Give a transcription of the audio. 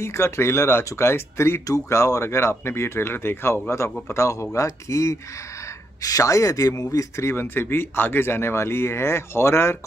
का ट्रेलर आ चुका है स्त्री 2 का, और अगर आपने भी ये ट्रेलर देखा होगा तो आपको पता होगा कि शायद ये मूवी स्त्री 1 से भी आगे जाने वाली है। हॉरर,